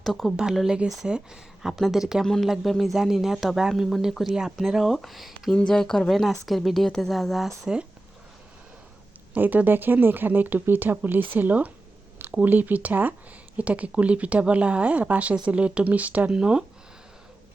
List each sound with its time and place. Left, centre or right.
0.0 s speech: centre
2.2 s speech: centre
2.5 s speech: centre
5.5 s speech: centre
9.4 s speech: right
16.3 s speech: centre